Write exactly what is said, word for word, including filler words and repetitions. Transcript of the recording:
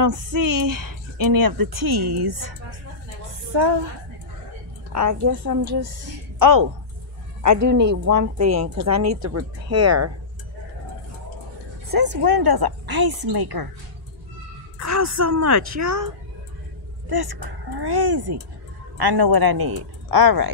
Don't see any of the teas. So I guess I'm just, oh, I do need one thing 'cause I need to repair. Since when does an ice maker cost so much, y'all? That's crazy. I know what I need. All right.